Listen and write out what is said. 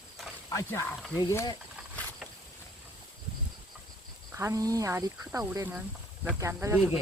아자, 세 개. 감이 알이 크다. 올해는 몇 개 안 달려서. 네 개.